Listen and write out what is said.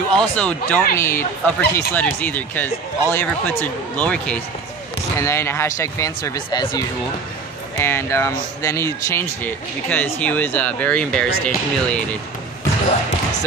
You also don't need uppercase letters either, because all he ever puts are lowercase. And then a hashtag fanservice as usual. And then he changed it because he was very embarrassed and humiliated.